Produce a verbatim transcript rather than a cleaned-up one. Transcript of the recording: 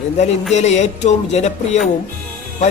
എന്തായാലും ഇന്ത്യയിലെ ഏറ്റവും ജനപ്രിയവും.